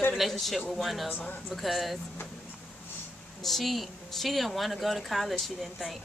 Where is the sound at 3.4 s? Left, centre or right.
Centre.